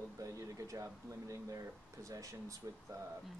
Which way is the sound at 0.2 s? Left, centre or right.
Right.